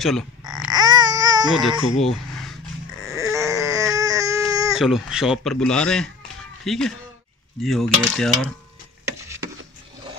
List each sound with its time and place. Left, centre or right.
0.4 s baby cry: centre
3.1 s baby cry: centre
6.6 s speech: centre
7.6 s mechanisms: centre
9.0 s a sound: centre